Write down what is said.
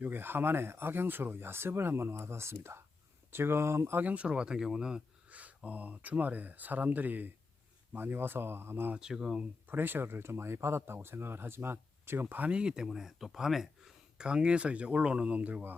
여기 함안의 악양수로 야습을 한번 와봤습니다. 지금 악양수로 같은 경우는 주말에 사람들이 많이 와서 아마 지금 pressure를 좀 많이 받았다고 생각을 하지만, 지금 밤이기 때문에 또 밤에 강에서 이제 올라오는 놈들과